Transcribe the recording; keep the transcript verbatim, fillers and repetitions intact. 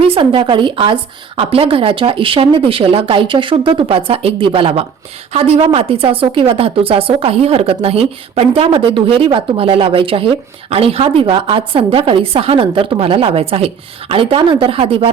संध्याकाळी आज आपल्या घराच्या ईशान्य दिशेला गाईच्या शुद्ध तुपाचा एक दिवा लावा. हा दिवा मातीचा असो किंवा धातूचा असो, काही हरकत नाही, पण त्यामध्ये दुहेरी वात तुम्हाला लावायची आहे आणि हा दिवा आज संध्याकाळी सहा नंतर तुम्हाला लावायचा आहे आणि त्यानंतर हा दिवा.